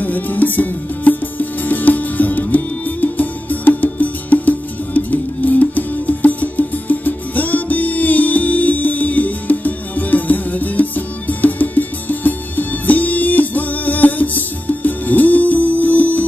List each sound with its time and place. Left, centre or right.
0.0 s music: left